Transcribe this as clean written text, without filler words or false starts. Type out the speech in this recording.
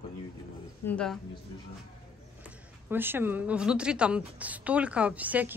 Они, видимо, Да. не сбежали. В общем, внутри там столько всяких.